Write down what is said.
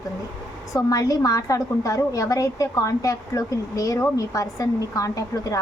So మళ్ళీ మాట్లాడుకుంటారు. ఎవరైతే కాంటాక్ట్లోకి లేరో, మీ పర్సన్ మీ కాంటాక్ట్లోకి.